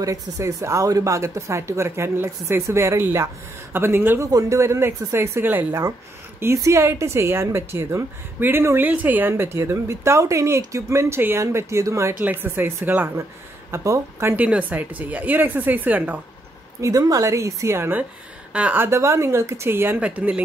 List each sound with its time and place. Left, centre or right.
0.0 s a woman's voice: right
4.2 s a woman's voice: right
6.4 s a woman's voice: right
12.2 s speech: right
13.7 s a woman's voice: right
14.3 s speech: centre
16.8 s a woman's voice: right
18.5 s a woman's voice: centre
18.8 s a woman's voice: right
20.0 s speech: centre